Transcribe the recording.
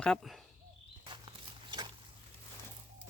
ครับ